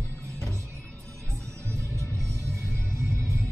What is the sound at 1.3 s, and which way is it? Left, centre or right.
Music, right.